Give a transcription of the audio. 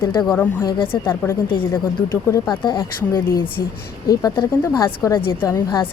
তেলটা গরম হয়ে গেছে। তারপরে কিন্তু এই যে দেখো দুটো করে পাতা একসঙ্গে দিয়েছি। এই পাতাটা কিন্তু ভাঁজ করা যেত, আমি ভাঁজ।